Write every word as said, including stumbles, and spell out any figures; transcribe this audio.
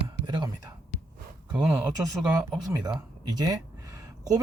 내려갑니다. 그거는 어쩔 수가 없습니다. 이게.